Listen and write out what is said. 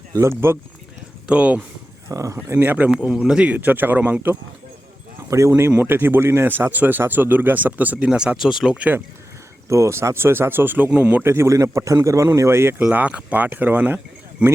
લગભગ તો એની આપણે નથી ચર્ચા કરવા માંગતો, પણ એવું નહીં, મોટેથી બોલીને 700 700 દુર્ગા સપ્તશતીના 700 શ્લોક છે, તો 700 700 શ્લોકનું મોટેથી બોલીને પઠન કરવાનું ને એવા 1 લાખ પાઠ કરવાના.